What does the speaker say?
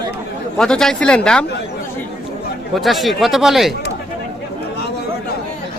কত চাইছিলেন দাম? 85। কত বলে?